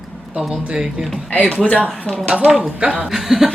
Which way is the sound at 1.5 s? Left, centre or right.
Left.